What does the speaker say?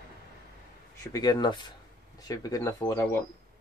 Should be good enough. Should be good enough for what I want.